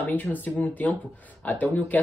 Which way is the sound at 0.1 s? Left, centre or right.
Left.